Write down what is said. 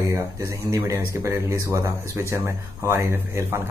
लगेगा। जैसे हिंदी मीडियम इसके पहले रिलीज हुआ था, इस पिक्चर में हमारे इरफान।